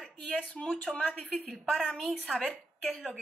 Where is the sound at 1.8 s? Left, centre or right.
Centre.